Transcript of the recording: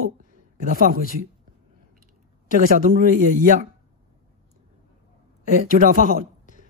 给它放回去。这个小东珠也一样，哎，就这样放好。